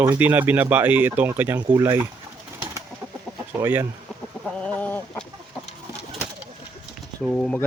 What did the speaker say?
So hindi na binabae itong kanyang kulay. So ayan. So maganda.